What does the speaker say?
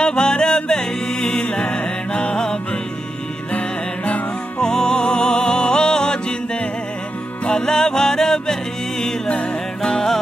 भर बेही लैना, बेही लैना, ओ जिंदे पल भर बेही लैना।